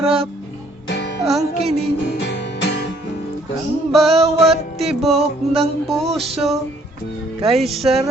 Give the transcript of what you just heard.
Ang kinig, ang bawat tibok ng puso kay sarap.